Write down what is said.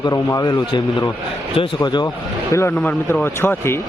કરવામાં આવેલું છે મિત્રો. જોઈ શકો છો, પિલર નંબર મિત્રો 6થી.